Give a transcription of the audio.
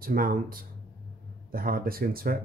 to mount the hard disk into it.